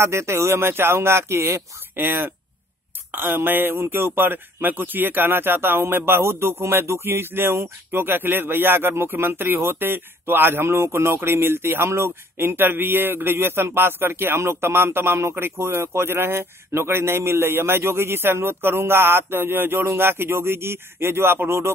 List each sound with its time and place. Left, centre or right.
0.0 s speech: right